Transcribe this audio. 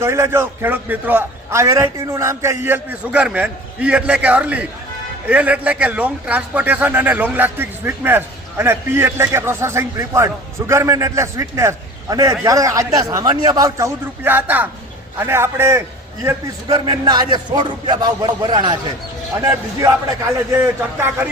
જોઈ લેજો ખેડૂત મિત્રો, આ વેરાયટીનું નામ છે ઈએલપી સુગરમેન. ઈ એટલે કે અર્લી, એલ એટલે કે લોંગ ટ્રાન્સપોર્ટેશન અને long lasting sweetness અને પી એટલે કે પ્રોસેસિંગ પ્રિફર્ડ, સુગરમેન એટલે સ્વીટનેસ. અને જ્યારે આજના સામાન્ય ભાવ 14 રૂપિયા હતા અને આપણે ઈએલપી સુગરમેનના આજે 16 રૂપિયા ભાવ ભરાણા છે. અને બીજી આપણે કાલે જે ચર્ચા કરી.